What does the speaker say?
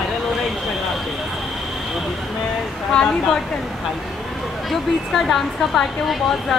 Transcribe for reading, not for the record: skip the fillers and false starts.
Viral हो रहा है इंस्टाग्राम पे, वो बीच में खाली बॉटल, जो बीच का डांस का पार्ट है वो बहुत ज़्यादा।